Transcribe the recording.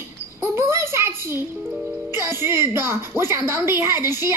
我不会下棋。真是的，我想当厉害的西。